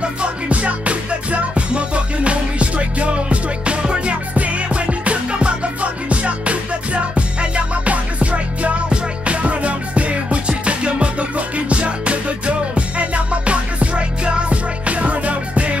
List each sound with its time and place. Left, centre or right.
0.0 s music: right